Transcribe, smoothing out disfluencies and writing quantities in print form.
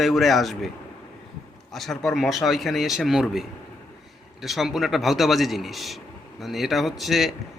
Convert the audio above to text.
উড়ে আসবে, আসার পর মশা ওইখানে এসে মরবে। এটা সম্পূর্ণ একটা ভাউতাবাজি জিনিস। মানে এটা হচ্ছে।